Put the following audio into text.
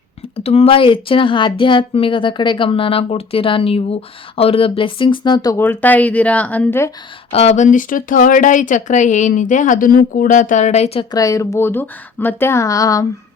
ತುಂಬ ಹೆಚ್ಚಿನ ಆಧ್ಯಾತ್ಮಿಕದ ಕಡೆ ಗಮನನ ಕೊಡ್ತೀರಾ ನೀವು, ಅವ್ರದ್ದು ಬ್ಲೆಸ್ಸಿಂಗ್ಸ್ನ ತಗೊಳ್ತಾ ಇದ್ದೀರಾ. ಅಂದರೆ ಒಂದಿಷ್ಟು ಥರ್ಡ್ I ಚಕ್ರ ಏನಿದೆ, ಅದನ್ನು ಕೂಡ ಥರ್ಡ್ I ಚಕ್ರ ಇರ್ಬೋದು ಮತ್ತು.